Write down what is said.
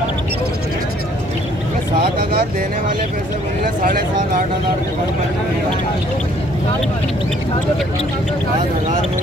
7000 देने वाले पैसे बोले 7.5 8,000 से कम। 7,000।